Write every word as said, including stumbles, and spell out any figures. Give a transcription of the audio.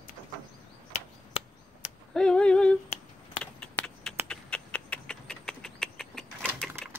Ayo, ayo, ayo.